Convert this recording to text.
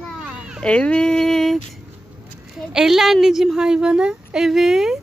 Evet. Elle anneciğim hayvanı. Evet.